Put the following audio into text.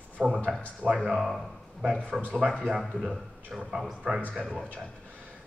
Former text, like back from Slovakia to the Czech Republic, Prague is capital of Czech.